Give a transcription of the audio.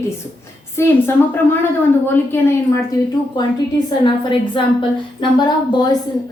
Same ಸಮ ಪ್ರಮಾಣದ ಒಂದು ಹೋಲಿಕೆಯನ್ನು ಏನು ಮಾಡ್ತೀವಿ? Two ಕ್ವಾಂಟಿಟೀಸನ್ನು, for example, number of boys.